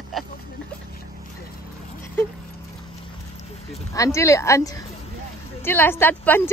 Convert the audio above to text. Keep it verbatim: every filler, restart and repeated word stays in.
Until, until, until I start punching.